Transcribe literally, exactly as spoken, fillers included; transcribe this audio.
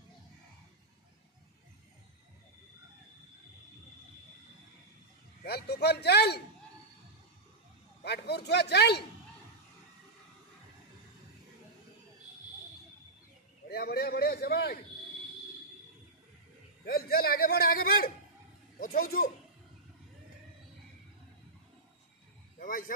चल तूफान चल, पाटपुर छुआ चल। बढ़िया बढ़िया बढ़िया शाबाश। चल चल आगे बढ़ आगे बढ़, पछौछु। शाबाश।